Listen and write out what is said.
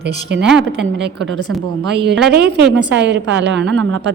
ഉദ്ദേശിക്കുന്നത്. അപ്പോൾ Thenmala eco tourism പോകുമ്പോൾ ഈ വളരെ ഫേമസ് ആയ ഒരു പാലമാണ്. നമ്മളപ്പോൾ.